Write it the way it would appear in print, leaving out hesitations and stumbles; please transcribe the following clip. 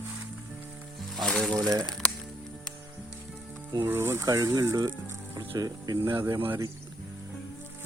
അതേപോലെ മുഴുവൻ കഴുങ്ങുണ്ട് കുറച്ച്. പിന്നെ അതേമാതിരി.